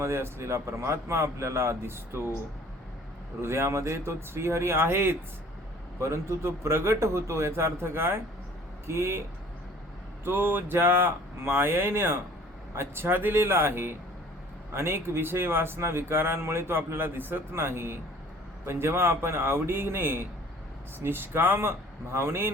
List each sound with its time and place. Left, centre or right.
0.0 s speech: right
3.4 s speech: right
6.0 s speech: right
10.2 s speech: right